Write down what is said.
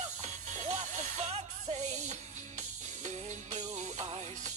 What the fuck say? Big blue eyes.